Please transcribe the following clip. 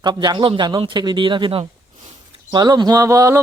กับยางลมยางต้องเช็คดีๆนะพี่น้อง ว่าลมหัวบ่ลม